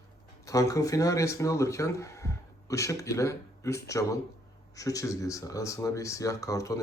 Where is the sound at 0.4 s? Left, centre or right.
Centre.